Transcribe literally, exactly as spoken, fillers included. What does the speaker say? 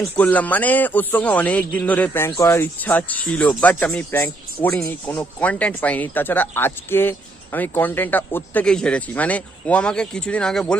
করলাম, মানে ওর সঙ্গে অনেক দিন ধরে প্র্যাঙ্ক করার ইচ্ছা ছিল, বাট আমি প্র্যাঙ্ক করিনি, কোনো কন্টেন্ট পাইনি। তাছাড়া আজকে আমি কন্টেন্টটা ওর থেকেই ঝেড়েছি, মানে ও আমাকে কিছুদিন আগে বলে।